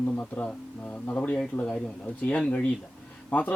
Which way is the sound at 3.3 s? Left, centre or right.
Left.